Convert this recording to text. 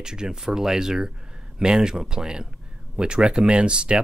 Nitrogen Fertilizer Management Plan, which recommends step